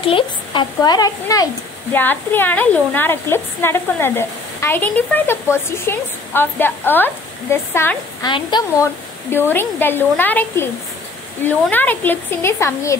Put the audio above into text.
Eclipse occur at night. രാത്രിയാണ് lunar Eclipse നടക്കുന്നത്. Identify the positions of the earth, the sun and the moon during the lunar eclipse. Lunar എക്ലിപ്സിന്റെ സമയത്ത്.